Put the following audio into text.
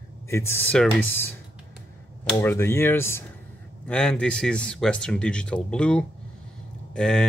its service over the years. And this is Western Digital Blue.